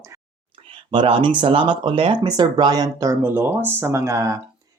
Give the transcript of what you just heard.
Maraming salamat ulit, Mr. Bryan Termulo, sa mga